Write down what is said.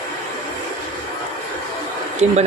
કેમ?